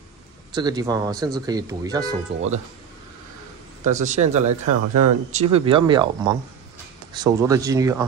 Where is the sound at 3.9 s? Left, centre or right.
Right.